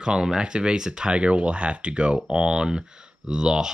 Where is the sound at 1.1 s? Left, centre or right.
Right.